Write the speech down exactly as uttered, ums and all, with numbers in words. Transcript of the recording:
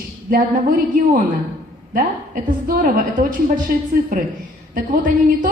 Для одного региона. Да? Это здорово, это очень большие цифры. Так вот, они не только